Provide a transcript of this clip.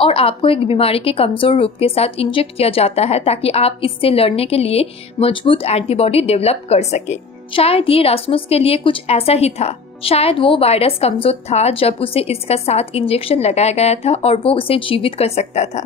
और आपको एक बीमारी के कमजोर रूप के साथ इंजेक्ट किया जाता है ताकि आप इससे लड़ने के लिए मजबूत एंटीबॉडी डेवलप कर सके। शायद ये रासमुस के लिए कुछ ऐसा ही था। शायद वो वायरस कमजोर था जब उसे इसका साथ इंजेक्शन लगाया गया था और वो उसे जीवित कर सकता था।